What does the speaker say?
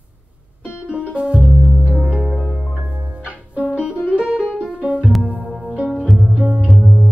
(no speech)